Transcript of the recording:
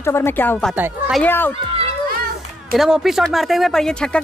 Over में क्या हो पाता है। आइए आउट, एकदम ओपी शॉट मारते हुए, पर ये छक्का।